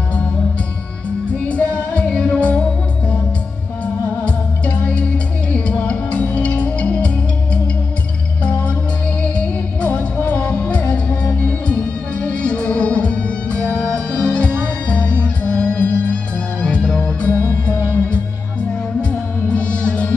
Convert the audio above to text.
ให้ได้รู้จักฝากใจที่หวัง ตอนนี้พ่อชอบแม่ชมใครอยู่ อยากรู้ใจใคร ได้โปรดรับฟัง แล้วนั่ง